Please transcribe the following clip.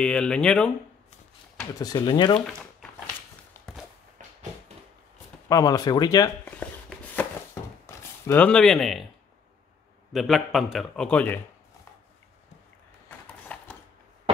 El leñero. Este es el leñero. Vamos a la figurilla. ¿De dónde viene? De Black Panther, Okoye.